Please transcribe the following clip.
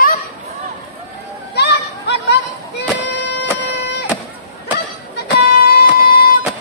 Jalan, hormat, kiri. Gerak, tegak.